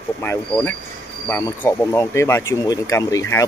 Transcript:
ពុកម៉ែបងប្អូនណាបាទមិនខកបំណងទេបាទជាមួយនឹងកាមេរីហើ។